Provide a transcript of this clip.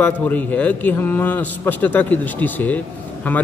बात हो रही है कि हम स्पष्टता की दृष्टि से हमारे।